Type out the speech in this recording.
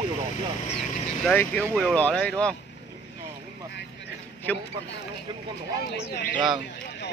Đây, khiếu bụi đầu đỏ đây đúng không? Khiếu. Vâng.